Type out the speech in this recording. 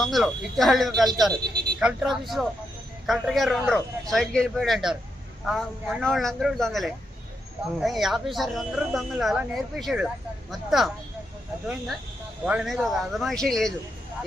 దొంగలు ఇచ్చేవాళ్ళు వెళ్తారు. కలెక్టర్ ఆఫీస్లో కలెక్టర్ గారు ఉండరు, సైడ్కి వెళ్ళిపోయాడు అంటారు. ఉన్న వాళ్ళందరూ దొంగలే, ఆఫీసర్లు అందరూ దొంగలు. అలా నేర్పేశాడు మొత్తం. అర్థమైందా? వాళ్ళ మీద ఒక అదమాషి లేదు.